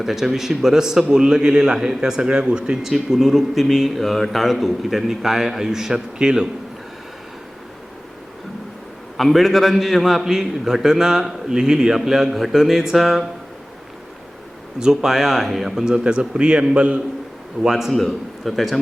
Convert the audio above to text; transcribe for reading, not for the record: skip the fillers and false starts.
त्याच्याविषयी बरंचसं बोललं गेलेलं आहे. त्या सगळ्या गोष्टींची पुनरुक्ती मी टाळतो की त्यांनी काय आयुष्यात केलं. आंबेडकरांनी जेव्हा आपली घटना लिहिली, आपल्या घटनेचा जो पाया आहे, आपण जर त्याचं प्रिएम्बल वाचलं तर त्याच्यामध्ये.